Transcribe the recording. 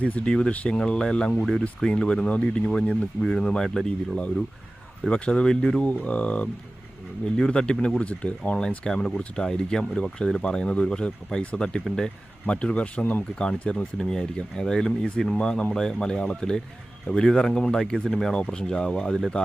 CCTV ദൃശ്യങ്ങളിലെല്ലാം കൂടി ഒരു സ്ക്രീനിൽ വരുന്നത് അത് ഇടിഞ്ഞു പൊളിഞ്ഞ് വീഴുന്നതുമായിട്ടുള്ള രീതിയിലുള്ള ഒരു പക്ഷേ അത് വലിയൊരു തട്ടിപ്പിനെ കുറിച്ചിട്ട്, ഓൺലൈൻ സ്കാമിനെ കുറിച്ചിട്ടായിരിക്കാം ഒരു പക്ഷേ ഇതിൽ പറയുന്നത്. ഒരു പക്ഷേ പൈസ തട്ടിപ്പിന്റെ മറ്റൊരു വെർഷൻ നമുക്ക് കാണിച്ചു തരുന്ന സിനിമയായിരിക്കാം. ഏതായാലും ഈ സിനിമ നമ്മുടെ മലയാളത്തിൽ വലിയൊരു തരംഗമുണ്ടാക്കിയ സിനിമയാണ് ഓപ്പറേഷൻ ജാവ. അതിലെ